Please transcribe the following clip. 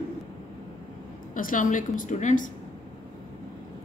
अस्सलाम वालेकुम स्टूडेंट्स।